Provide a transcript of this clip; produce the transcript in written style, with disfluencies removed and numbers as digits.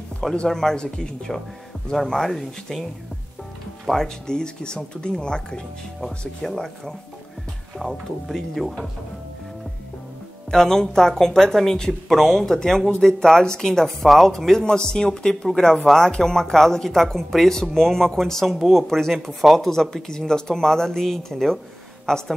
Olha os armários aqui, gente, ó. Os armários, gente, tem parte deles que são tudo em laca, gente. Ó, isso aqui é laca, ó. Alto brilho. Ela não tá completamente pronta, tem alguns detalhes que ainda faltam. Mesmo assim, eu optei por gravar, que é uma casa que tá com preço bom e uma condição boa. Por exemplo, falta os apliquezinhos das tomadas ali, entendeu? As